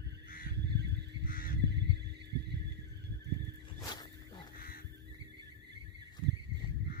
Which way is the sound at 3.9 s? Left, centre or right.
Centre.